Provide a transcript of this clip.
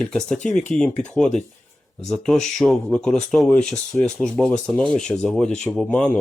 Кілька статей, які їм підходять, за те, що, використовуючи своє службове становище, заводячи в оману.